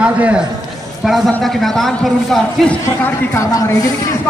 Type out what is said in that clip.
आज बड़ा जमदा के मैदान पर उनका किस प्रकार की कारनामा रहेगी, लेकिन इस।